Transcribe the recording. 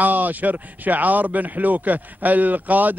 عاشر شعار بن حلوكه القادم.